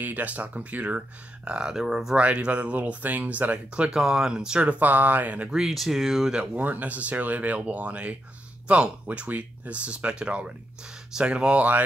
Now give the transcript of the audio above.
Desktop computer. There were a variety of other little things that I could click on and certify and agree to that weren't necessarily available on a phone, which we suspected already. Second of all, I